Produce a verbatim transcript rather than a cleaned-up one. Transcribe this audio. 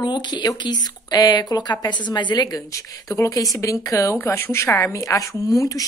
Look, eu quis é, colocar peças mais elegantes. Então, eu coloquei esse brincão, que eu acho um charme, acho muito